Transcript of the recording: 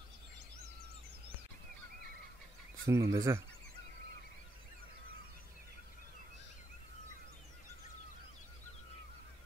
सुन्नुहुँदैछ?